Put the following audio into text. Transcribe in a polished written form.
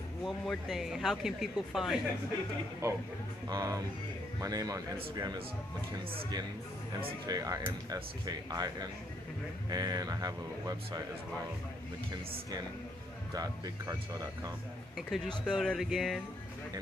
One more thing. How can people find you? Oh, my name on Instagram is Mckinskin, McKinskin, and I have a website as well, mckinskin.bigcartel.com. And could you spell that again?